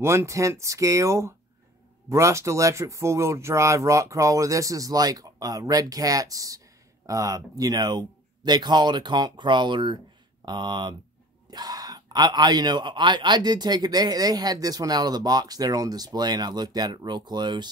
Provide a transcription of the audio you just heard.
1/10 scale brushed electric four-wheel drive rock crawler. This is like Redcat's, you know, they call it a comp crawler. I did take it. They had this one out of the box there on display, and I looked at it real close.